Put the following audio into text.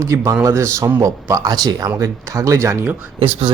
কি বাংলাদেশ সম্ভব বা আছে? আমাকে থাকলে জানিও। স্পেশালি।